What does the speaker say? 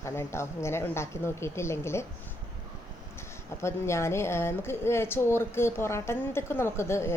കേട്ടോ, ഇങ്ങനെ ഉണ്ടാക്കി നോക്കിയിട്ടില്ലെങ്കിൽ. അപ്പോൾ ഞാൻ നമുക്ക് ചോർക്ക് പൊറാട്ട എന്തൊക്കെ നമുക്കിത്.